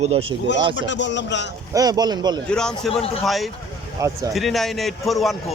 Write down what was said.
দর্শকদের। আচ্ছা। বললাম না। হ্যাঁ, বলেন বলেন। 01725 আচ্ছা। 398414।